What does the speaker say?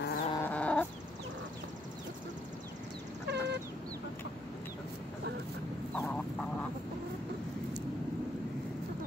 (no speech)